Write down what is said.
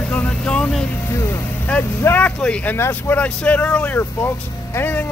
Going to donate it to them. Exactly, and that's what I said earlier, folks. Anything